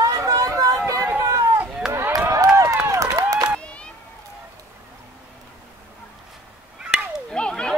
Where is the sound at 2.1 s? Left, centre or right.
Right.